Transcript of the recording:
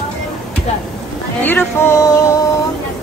Beautiful.